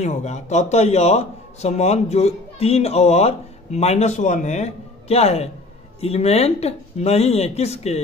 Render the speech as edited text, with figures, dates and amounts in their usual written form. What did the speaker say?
होगा। तो अतः यह संबंध जो 3 और -1 है क्या है, एलिमेंट नहीं है किसके?